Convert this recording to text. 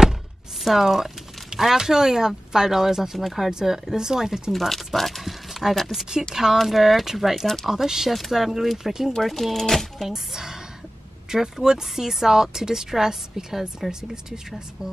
So I actually have $5 left on the card, so this is only 15 bucks, but I got this cute calendar to write down all the shifts that I'm gonna be freaking working. Thanks. Driftwood sea salt to distress because nursing is too stressful.